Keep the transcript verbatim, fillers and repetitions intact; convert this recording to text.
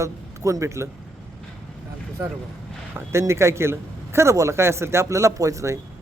कोण भेटलं? आमचं सर्व. हां, त्यांनी काय केलं? खरं बोला, काय असेल ते आपल्याला लपवायचं नाही.